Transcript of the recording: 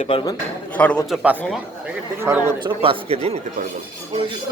পারবেন সর্বোচ্চ 5 কেজি, সর্বোচ্চ 5 কেজি নিতে পারবেন।